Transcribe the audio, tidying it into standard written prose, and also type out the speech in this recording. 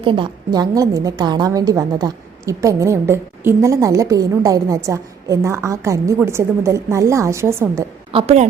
ഞങ്ങൾ നിന്നെ കാണാൻ വേണ്ടി വന്നതാ. ഇപ്പൊ എങ്ങനെയുണ്ട്? ഇന്നലെ നല്ല പെയിനുണ്ടായിരുന്നു അച്ഛാ. എന്നാ ആ കഞ്ഞി കുടിച്ചത് മുതൽ നല്ല ആശ്വാസമുണ്ട്. അപ്പോഴാണ്.